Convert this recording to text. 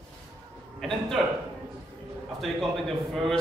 And then third, after you complete the first